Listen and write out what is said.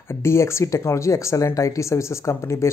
DXC Technology, excellent IT services company based